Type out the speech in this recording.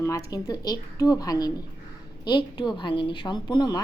মাছ কিন্তু একটুও ভাঙেনি, একটুও ভাঙেনি, সম্পূর্ণ মাছ।